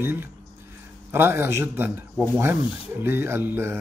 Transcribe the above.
رائع جدا ومهم.